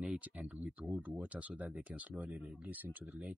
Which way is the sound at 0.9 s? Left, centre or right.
Right.